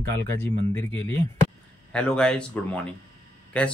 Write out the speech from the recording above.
कालका जी मंदिर के लिए। Hello guys, good morning. कैसे?